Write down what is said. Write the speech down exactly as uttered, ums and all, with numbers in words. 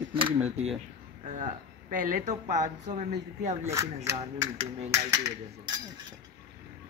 कितने की मिलती है? अ, पहले तो पाँच सौ में मिलती थी, अब लेकिन हज़ार में मिलती है महंगाई की वजह से। अच्छा।